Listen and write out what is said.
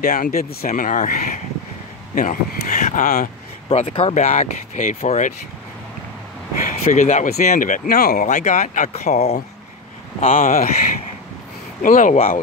Down, did the seminar, brought the car back, paid for it, figured that was the end of it. No, I got a call a little while